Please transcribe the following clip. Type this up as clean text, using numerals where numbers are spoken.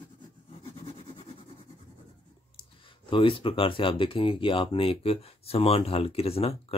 तो इस प्रकार से आप देखेंगे कि आपने एक समान ढाल की रचना कर।